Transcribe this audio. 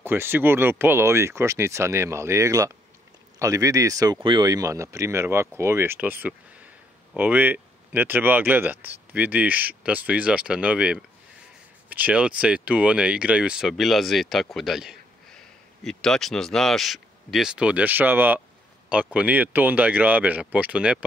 Koje sigurno u pola ovih košnica nema legla, ali vidi se u kojoj ima, na primjer ovako ove što su, ove ne treba gledat, vidiš da su izašle nove pčelice i tu one igraju se, obilaze i tako dalje. I tačno znaš gdje se to dešava, ako nije to onda je grabež, a pošto ne